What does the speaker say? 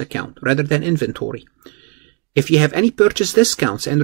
Account rather than inventory. If you have any purchase discounts and